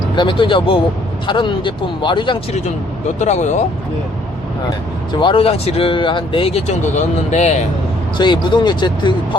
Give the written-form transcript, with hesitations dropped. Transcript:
그 다음에 또 이제 뭐 다른 제품 와류장치를 좀 넣더라고요. 예. 지금 와류장치를 한 4개 정도 넣었는데 저희 무동력 제트.